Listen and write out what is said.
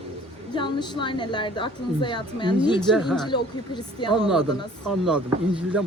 Yanlışlar nelerdi aklınıza yatmayan? Niçin İncil'i okuyup Hristiyan Anladım, olmadınız? anladım. İncil'den.